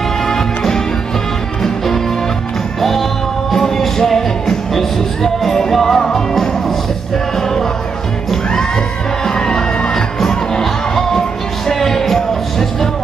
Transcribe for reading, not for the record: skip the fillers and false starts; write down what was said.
Oh, you say your sister was. Sister was. Sister was. I want you say your sister.